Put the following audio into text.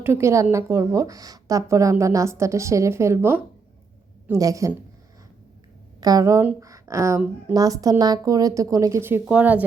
ঠুকে রান্না করব, তারপর আমরা নাস্তাটা সেরে ফেলবো। দেখেন, কারণ নাস্তা না করে তো কোনো কিছুই করা যায়।